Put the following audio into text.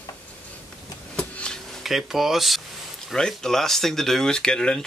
Okay, pause. Right, the last thing to do is get it in.